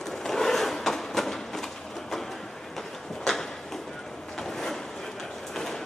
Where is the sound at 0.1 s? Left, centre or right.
Centre.